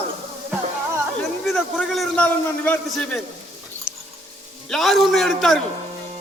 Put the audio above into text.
எவ்வித குறைகள் இருந்தாலும் நான் நிவாரணம் செய்வேன். யார் உன்னை எடுத்தார்கள்?